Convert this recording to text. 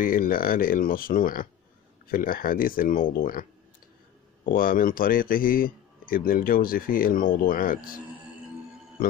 اللآلئ المصنوعة في الأحاديث الموضوعة. ومن طريقه ابن الجوزي في الموضوعات. من